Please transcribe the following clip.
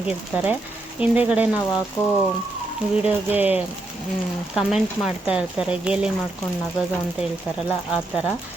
ಇರ್ತಾರೆ. ಹಿಂದೆಗಡೆ ನಾವು ಹಾಕೋ ವಿಡಿಯೋಗೆ ಕಮೆಂಟ್ ಮಾಡ್ತಾ ಇರ್ತಾರೆ, ಗೇಲಿ ಮಾಡ್ಕೊಂಡು ನಗೋದು ಅಂತ ಹೇಳ್ತಾರಲ್ಲ, ಆ ಥರ.